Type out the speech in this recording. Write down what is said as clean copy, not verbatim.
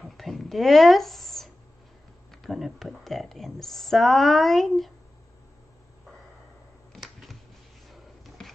Open this. I'm going to put that inside.